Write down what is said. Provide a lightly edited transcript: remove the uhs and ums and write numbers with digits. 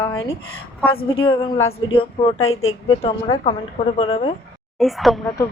হয়নি। First video এবং last video পুরোটাই দেখবে তোমরা, কমেন্ট করে বলবে। তোমরা তো।